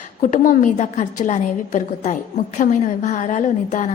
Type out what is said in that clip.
కుటుంబం మీద ఖర్చులు అనేవి పెరుగుతాయి. ముఖ్యమైన వ్యవహారాలు నిదానంగా.